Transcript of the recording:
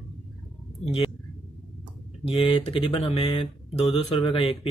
ये तकरीबन हमें 200-200 रुपये का एक पीस।